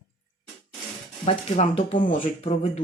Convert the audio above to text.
Батьки вам допоможуть, проведуть.